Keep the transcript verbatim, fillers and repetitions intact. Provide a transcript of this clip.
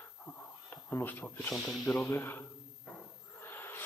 Mnóstwo pieczątek biurowych.